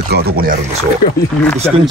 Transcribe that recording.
はどこにあるんでしょう。